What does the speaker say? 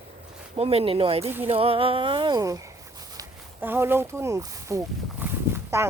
บ่แม่นน้อยๆเดิพี่น้อง แต่เฮาลงทุนปลูก ตั้